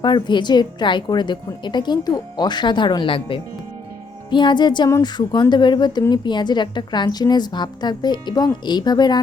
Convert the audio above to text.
ভেজে ট্রাই করে দেখুন, এটা কিন্তু অসাধারণ লাগবে। পেঁয়াজের যেমন সুগন্ধ বেরোবে, তেমনি পেঁয়াজের একটা ক্রাঞ্চিনেস ভাব থাকবে এবং এইভাবে।